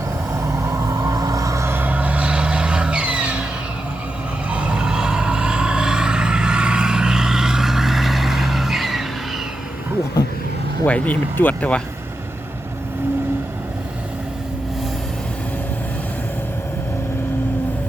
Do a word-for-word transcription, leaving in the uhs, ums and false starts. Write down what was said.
ไหวนี่มันจวดแต่วะ